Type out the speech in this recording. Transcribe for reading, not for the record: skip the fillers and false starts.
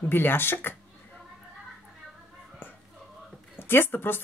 Беляшек. Тесто просто